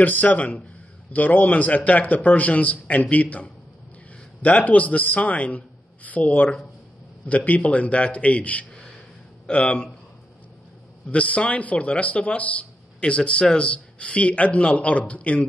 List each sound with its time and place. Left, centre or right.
0.0 s a man's voice: left
11.1 s a man's voice: left